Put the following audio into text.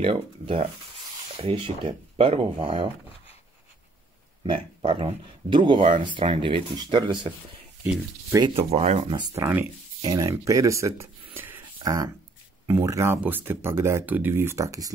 Da rešite prvo vajo, ne, pardon, drugo vajo na strani 49 in peto vajo na strani 51. Morda boste pa kdaj tudi vi v taki